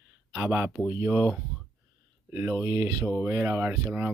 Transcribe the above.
Apabulló, lo hizo ver a Barcelona.